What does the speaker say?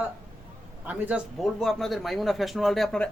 আমি জাস্ট বলবো আপনাদের মাইমুনা ফ্যাশন ওয়ার্ল্ডে আপনারা